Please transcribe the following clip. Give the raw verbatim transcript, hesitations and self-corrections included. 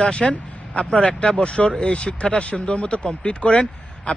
আসেন, আপনার একটা বছর এই শিক্ষাটা সুন্দর মতো কমপ্লিট করেন।